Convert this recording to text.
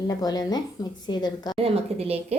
നല്ലപോലെ ഒന്ന് മിക്സ് ചെയ്തെടുക്കാം. നമുക്കിതിലേക്ക്